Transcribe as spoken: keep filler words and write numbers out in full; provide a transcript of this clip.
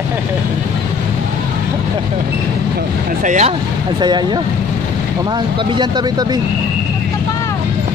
Ang saya? Ang saya nyo? O, mahal, tabi dyan, tabi, tabi.